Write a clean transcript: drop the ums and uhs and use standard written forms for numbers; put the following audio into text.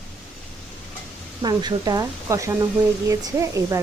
মাংসটা কষানো হয়ে গিয়েছে। এবার